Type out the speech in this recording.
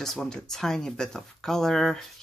Just want a tiny bit of color.